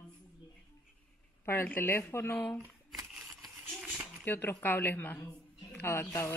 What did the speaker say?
Para el teléfono y otros cables más, adaptadores.